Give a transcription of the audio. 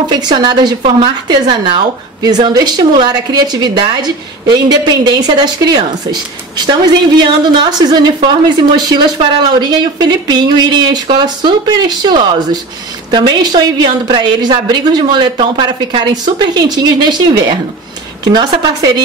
Confeccionadas de forma artesanal, visando estimular a criatividade e independência das crianças. Estamos enviando nossos uniformes e mochilas para a Laurinha e o Filipinho irem à escola super estilosos. Também estou enviando para eles abrigos de moletom para ficarem super quentinhos neste inverno. Que nossa parceria